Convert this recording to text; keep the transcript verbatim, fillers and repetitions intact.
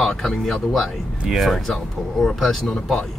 Coming the other way, Yeah. for example, or a person on a bike.